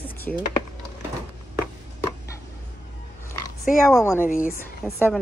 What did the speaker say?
This is cute. See, I want one of these. It's $7.